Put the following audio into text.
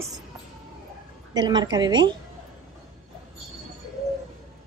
De la marca Bebé.